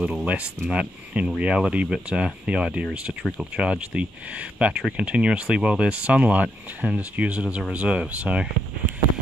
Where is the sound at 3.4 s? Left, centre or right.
Centre.